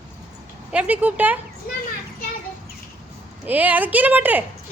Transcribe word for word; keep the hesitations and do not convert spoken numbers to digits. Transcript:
எப்படி கூப்பிட்ட? ஏ, அது கீழே போட்டுரு.